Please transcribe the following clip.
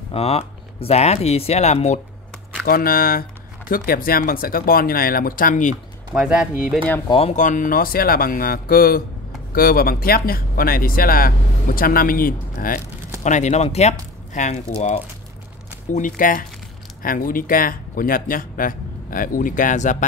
Đó, giá thì sẽ là một con thước kẹp gem bằng sợi carbon như này là 100.000. Ngoài ra thì bên em có một con nó sẽ là bằng cơ và bằng thép nhé. Con này thì sẽ là 150.000. Đấy. Con này thì nó bằng thép, hàng của Unica, hàng Unica của Nhật nhá. Đây, đấy, Unica Japan.